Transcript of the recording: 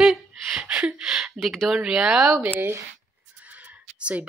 Dik dawn riau mai. Sawi.